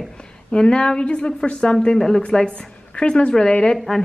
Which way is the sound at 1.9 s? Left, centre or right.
Centre.